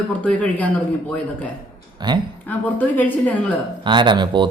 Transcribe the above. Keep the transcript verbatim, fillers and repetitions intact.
പുറത്തു പോയി കഴിക്കാൻ തുടങ്ങി പോയതൊക്കെ. ഏ? ആ, പുറത്തു പോയി കഴിച്ചില്ലേ നിങ്ങള്? ആരാമേ?